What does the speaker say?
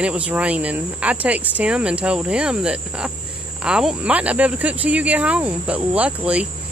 And it was raining. I texted him and told him that I might not be able to cook till you get home. But luckily,